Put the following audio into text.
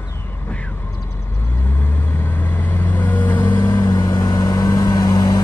(no speech)